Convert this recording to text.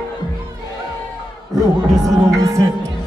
Road is what we say.